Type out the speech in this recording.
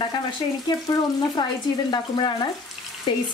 ഉണ്ടാക്കാം. പക്ഷേ എനിക്ക് എപ്പോഴും ഒന്ന് ഫ്രൈ ചെയ്ത് ഉണ്ടാക്കുമ്പോഴാണ് ടേസ്റ്റ്.